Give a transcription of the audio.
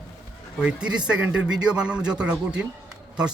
ওই 30 সেকেন্ডের ভিডিও বানানো যতটা কঠিন।